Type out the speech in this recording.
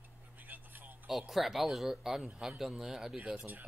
Oh crap! I've done that. I do that.